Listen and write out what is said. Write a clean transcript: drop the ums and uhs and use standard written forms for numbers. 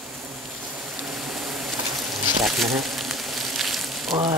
จับนะฮะ